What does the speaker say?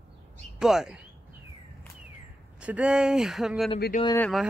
But today I'm going to be doing it. My